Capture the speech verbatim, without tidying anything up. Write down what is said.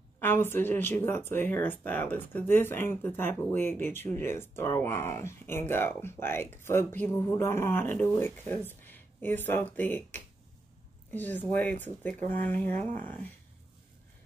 I would suggest you go to a hairstylist, because this ain't the type of wig that you just throw on and go. Like, for people who don't know how to do it, because it's so thick. It's just way too thick around the hairline.